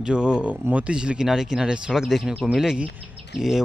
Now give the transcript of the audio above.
जो मोती झील किनारे किनारे सड़क देखने को मिलेगी, ये।